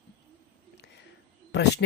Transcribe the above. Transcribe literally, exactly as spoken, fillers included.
ಪ್ರಶ್ನೆ.